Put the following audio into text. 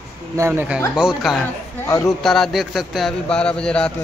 नहीं, हम नहीं खाएंगे, बहुत खाए हैं। और रूप तारा देख सकते हैं अभी 12 बजे रात में।